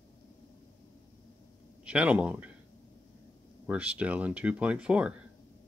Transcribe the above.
Channel mode. We're still in 2.4.